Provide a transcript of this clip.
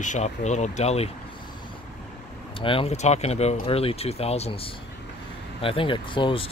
Shop or a little deli. And I'm talking about early 2000s. I think it closed.